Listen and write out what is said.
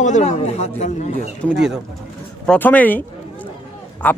তুমি দিয়ে দাও। প্রথমেই।